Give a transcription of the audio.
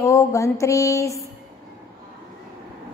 29.